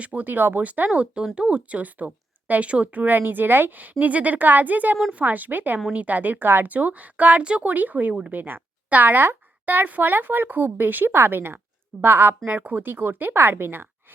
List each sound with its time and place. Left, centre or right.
0.0 s speech: right
0.6 s speech: right
0.9 s speech: right
3.2 s speech: right
12.5 s speech: right